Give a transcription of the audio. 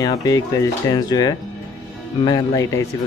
यहाँ पे एक रेजिस्टेंस जो है मैं लाइट आईसी।